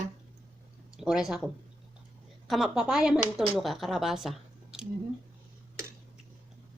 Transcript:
Oras ako. Kama papaya man to no ka karabasa.